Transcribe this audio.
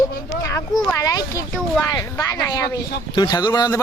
ঠাকুর বানাই, কিন্তু বানাই আমি। তুমি ঠাকুর বানাতে?